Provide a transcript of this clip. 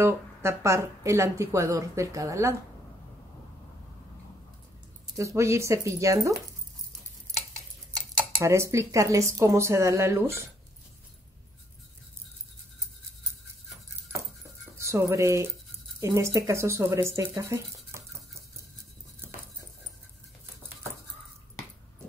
Tapar el anticuador de cada lado. Entonces voy a ir cepillando para explicarles cómo se da la luz sobre, en este caso, sobre este café.